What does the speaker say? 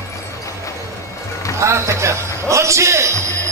А, така. Отче!